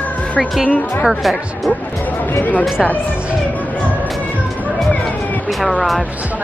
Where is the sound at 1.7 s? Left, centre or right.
Left.